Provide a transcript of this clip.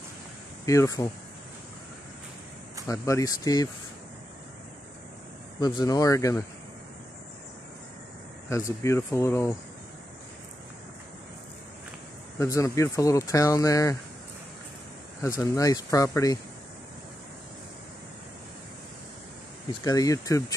Beautiful. My buddy Steve lives in Oregon. Has a beautiful little, lives in a beautiful little town there. Has a nice property. He's got a YouTube